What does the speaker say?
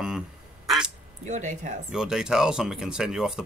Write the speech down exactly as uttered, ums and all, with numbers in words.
Your details. Your details, and we can send you off the